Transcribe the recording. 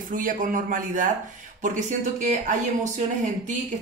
Fluya con normalidad, porque siento que hay emociones en ti que